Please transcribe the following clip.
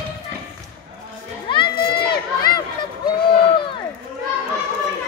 Pass the ball!